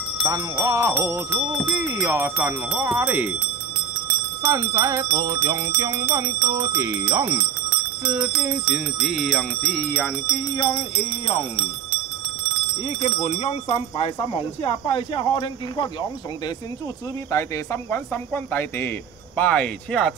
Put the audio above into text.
三花何处去啊？三花咧，山在道中中满道地样，资金心事样，自然给养一样。以及焚香三拜三奉请拜请好天金国阳上帝神主慈悲大帝三关三关大帝拜请。